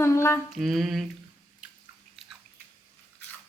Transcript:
ഉം.